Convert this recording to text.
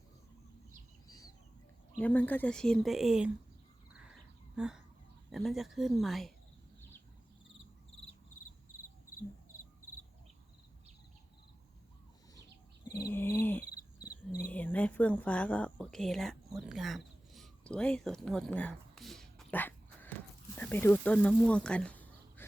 เดี๋ยวมันก็จะชินไปเอง นะเดี๋ยวมันจะขึ้นใหม่ นี่ เห็นไหมเฟื่องฟ้าก็โอเคแล้วงดงาม สวยสดงดงาม ไป ไปดูต้นมะม่วงกัน